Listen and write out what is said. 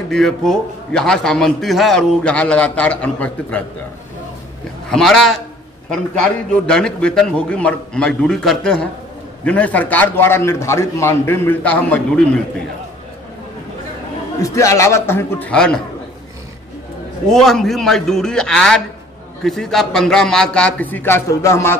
DFO यहाँ सामंती है और वो यहाँ लगातार अनुपस्थित रहते हैं। हमारा कर्मचारी जो दैनिक वेतन भोगी मजदूरी करते हैं, जिन्हें सरकार द्वारा निर्धारित मानदेय मिलता है, मजदूरी मिलती है, इसके अलावा कहीं कुछ है नहीं। वो हम भी मजदूरी आज किसी का 15 माह का, किसी का 14 माह।